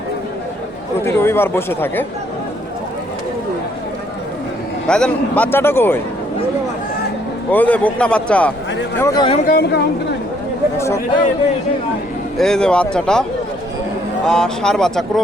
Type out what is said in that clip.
প্রতি রবিবার বসে থাকে। ভাইজান, বাচ্চাটা কই? ওই যে বকনা বাচ্চা। দর্শক, এই যে বাচ্চাটা, ষাঁড় বাচ্চা, ক্রস।